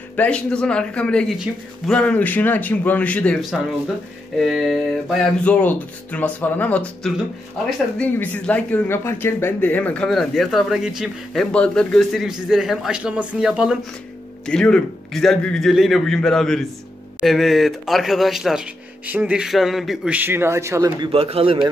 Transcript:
Ben şimdi o zaman arka kameraya geçeyim. Buranın ışığını açayım. Buranın ışığı da efsane oldu. Bayağı bir zor oldu tutturması falan ama tutturdum. Arkadaşlar dediğim gibi siz like yorum yaparken ben de hemen kameranın diğer tarafına geçeyim. Hem balıkları göstereyim sizlere hem aşlamasını yapalım. Geliyorum. Güzel bir videoyla yine bugün beraberiz. Evet arkadaşlar. Şimdi şuranın bir ışığını açalım, bir bakalım.